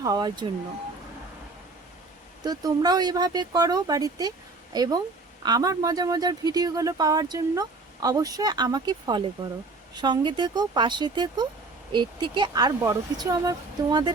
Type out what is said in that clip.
হওয়ার জন্য। তো তোমরাও এভাবে করো বাড়িতে, এবং আমার মজার মজার ভিডিওগুলো পাওয়ার জন্য অবশ্যই আমাকে ফলো করো, সঙ্গে থেকো, পাশে থেকো। এর থেকে আর বড় কিছু আমার তোমাদের।